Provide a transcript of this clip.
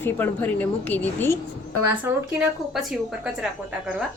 પણ ભરીને મૂકી દીધી. વાસણ ઉટકી નાખું, પછી ઉપર કચરા પોતા કરવા.